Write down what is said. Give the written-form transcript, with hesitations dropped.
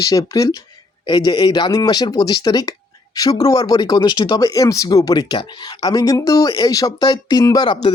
April, এই যে এই রানিং মাসের 25 তারিখ শুক্রবার পরীক্ষা অনুষ্ঠিত হবে, এমসিকিউ পরীক্ষা। আমি কিন্তু এই সপ্তাহে তিনবার আপনাদের।